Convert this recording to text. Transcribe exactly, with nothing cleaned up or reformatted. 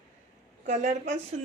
Colour पण सुंदर.